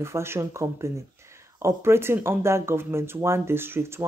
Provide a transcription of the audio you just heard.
Manufacturing Company, operating under Government One District.